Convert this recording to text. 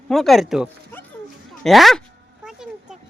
શું કરતું? હે?